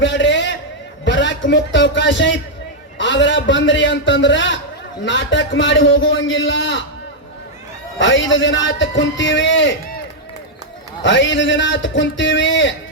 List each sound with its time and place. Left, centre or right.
0.0 s a sound: left
1.0 s a man's voice: left
7.9 s a man's voice: left
11.0 s a man's voice: left